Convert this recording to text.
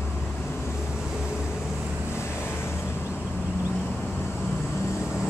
(no speech)